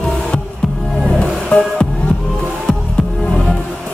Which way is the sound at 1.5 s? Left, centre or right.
Left.